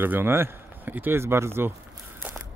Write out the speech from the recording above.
Zrobione. I to jest bardzo